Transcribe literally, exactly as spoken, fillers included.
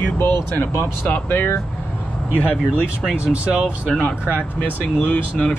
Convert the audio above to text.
U-bolts and a bump stop there. You have your leaf springs themselves. They're not cracked, missing, loose, none of